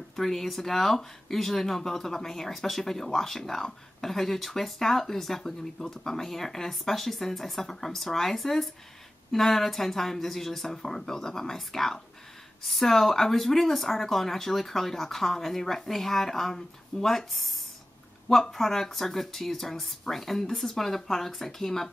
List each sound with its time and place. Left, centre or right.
0.1 s speech: centre